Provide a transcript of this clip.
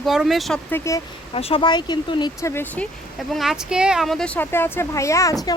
গরমের সব থেকে সবাই কিন্তু নিচ্ছে বেশি। এবং আজকে আমাদের সাথে আছে ভাইয়া। আজকে।